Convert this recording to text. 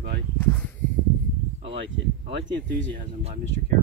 Everybody. I like it. I like the enthusiasm by Mr. Carroll.